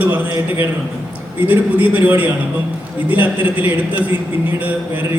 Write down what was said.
പറഞ്ഞായിട്ട് കേട്ടിട്ടുണ്ട്. ഇതൊരു പുതിയ പരിപാടിയാണ്. അപ്പം ഇതിൽ അത്തരത്തിൽ എടുത്ത സീൻ പിന്നീട് വേറെ.